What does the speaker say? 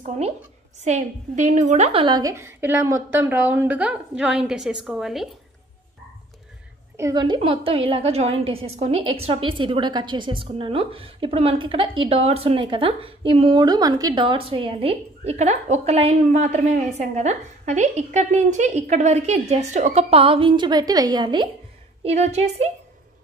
Same దీన్ని కూడా అలాగే ఇలా మొత్తం రౌండ్గా జాయింట్ వేసేసుకోవాలి. ఇదిగోండి మొత్తం ఇలాగా జాయింట్ వేసేసుకొని ఎక్స్ట్రా పీస్ ఇది కూడా కట్ చేసేసుకున్నాను. ఇప్పుడు మనకి ఇక్కడ ఈ డాట్స్ ఉన్నాయి కదా, ఈ మూడు మనకి డాట్స్ వేయాలి. ఇక్కడ ఒక లైన్ మాత్రమే వేసాం కదా, అది ఇక్కడి నుంచి ఇక్కడి వరకు జస్ట్ ఒక పావు ఇంచు పెట్టి వేయాలి. ఇది వచ్చేసి